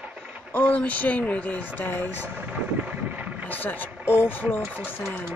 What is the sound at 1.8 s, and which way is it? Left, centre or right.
Speech, left.